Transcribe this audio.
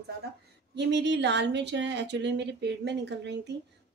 ज़्यादा। ये मेरी लाल मिर्च है, एक्चुअली मेरे पेट में निकल रही थी।